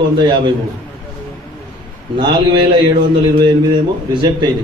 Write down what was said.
153, 4728 ఏమో రిజెక్ట్ అయినాయి.